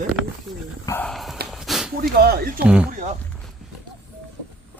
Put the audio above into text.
소리가 1.5소리야.